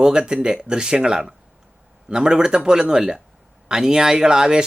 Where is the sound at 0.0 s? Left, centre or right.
Centre.